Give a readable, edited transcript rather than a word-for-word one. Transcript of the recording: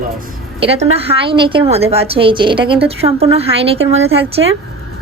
এটা তোমরা হাই নেকের মধ্যে পাচ্ছ। এই যে এটা কিন্তু সম্পূর্ণ হাই নেকের মধ্যে থাকছে।